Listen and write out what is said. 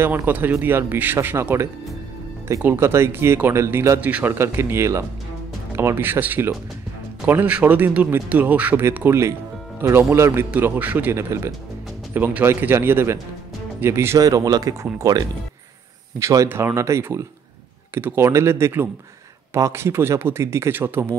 আমার কথা যদি আর বিশ্বাস না করে, তাই কলকাতায় গিয়ে কর্নেল নীলাদ্রি সরকারকে নিয়ে এলাম। আমার বিশ্বাস ছিল কর্নেল শরদিন্দুর মৃত্যু রহস্য ভেদ করলেই রমলার মৃত্যু রহস্য জেনে ফেলবেন এবং জয়কে জানিয়ে দেবেন যে বিজয় রমলাকে খুন করেনি। জয়ের ধারণাটাই ভুল। কিন্তু কর্নেলের দেখলুম পাখি প্রজাপতির দিকে যত মন।